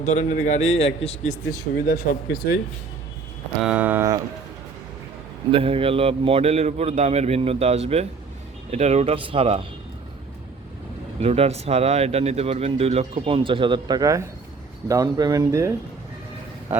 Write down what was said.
ধরনের গাড়ি, একই কিস্তির সুবিধা, সব কিছুই। দেখা গেল মডেলের উপর দামের ভিন্নতা আসবে। এটা রোটার ছাড়া, রোটার ছাড়া এটা নিতে পারবেন 2,50,000 টাকায় ডাউন পেমেন্ট দিয়ে। আর